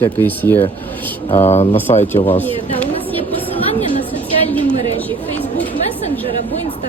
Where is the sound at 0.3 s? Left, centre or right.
Centre.